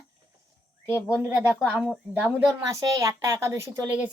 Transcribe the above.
তো বন্ধুরা দেখো, দামোদর মাসে একটা একাদশী চলে গেছে।